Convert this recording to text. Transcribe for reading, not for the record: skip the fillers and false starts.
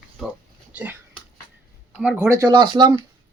তো আমার ঘরে চলে আসলাম।